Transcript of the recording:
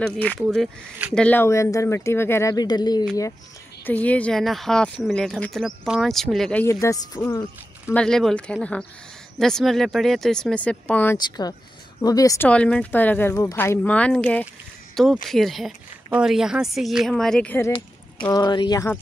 मतलब ये पूरे डला हुआ है, अंदर मिट्टी वगैरह भी डली हुई है। तो ये जो है ना हाफ मिलेगा, मतलब 5 मिलेगा। ये 10 मरले बोलते हैं ना, हाँ 10 मरले पड़े हैं, तो इसमें से 5 का, वो भी इंस्टॉलमेंट पर अगर वो भाई मान गए तो फिर है। और यहाँ से ये हमारे घर है और यहाँ।